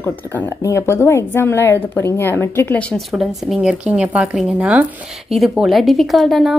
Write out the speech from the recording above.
கொடுத்துருக்காங்க. நீங்கள் பொதுவாக எக்ஸாம்லாம் எழுத போகிறீங்க, மெட்ரிகுலேஷன் ஸ்டூடெண்ட்ஸ் நீங்கள் இருக்கீங்க பார்க்குறீங்கன்னா இது போல் டிஃபிகல்ட்டான.